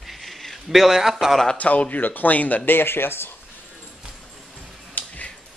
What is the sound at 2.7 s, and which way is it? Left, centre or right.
Speech, left.